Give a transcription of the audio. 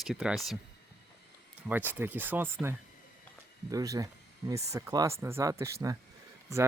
Трасі. Бачите, які сосни. Дуже місце класне, затишне.